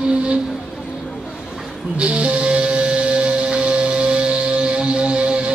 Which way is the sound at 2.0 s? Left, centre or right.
Right.